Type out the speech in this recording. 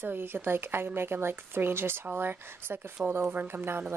So you could like, I could make them like 3 inches taller, so I could fold over and come down to